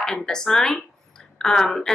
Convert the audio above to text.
and design.